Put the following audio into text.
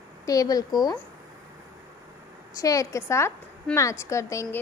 Table को chair के साथ मैच कर देंगे।